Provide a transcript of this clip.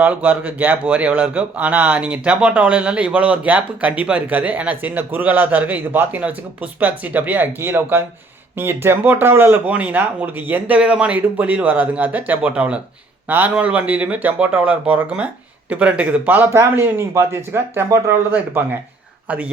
ஆளுக்கு வரக்கு கேப் வரை எவ்வளோ இருக்கும். ஆனால் நீங்கள் டெம்போ ட்ராவலர்னால இவ்வளோ ஒரு கேப்பு கண்டிப்பாக இருக்காது. ஏன்னா சின்ன குறுகலாக தான் இருக்குது. இது பார்த்தீங்கன்னா வச்சுக்கோங்க, push back seat அப்படியே கீழே உட்காந்து நீங்கள் டெம்போ ட்ராவலரில் போனீங்கன்னா உங்களுக்கு எந்த விதமான இடுப்பு வலியும் வராதுங்க. அதுதான் tempo traveller. Normal வண்டியிலுமே tempo traveller போகிறதுக்குமே different இருக்குது. பல ஃபேமிலியை நீங்கள் பார்த்து வச்சுக்கா டெம்போ ட்ராவலர் தான் இருப்பாங்க. அது.